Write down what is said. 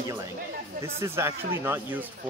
Ylang. This is actually not used for